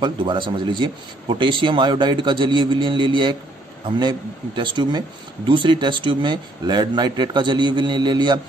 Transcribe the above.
दोबारा समझ लीजिए, पोटेशियम आयोडाइड का जलीय विलयन ले लिया एक हमने टेस्ट ट्यूब में, दूसरी टेस्ट ट्यूब में लेड नाइट्रेट का जलीय विलयन ले लिया।